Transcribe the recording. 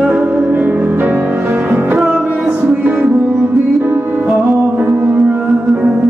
I promise we will be alright.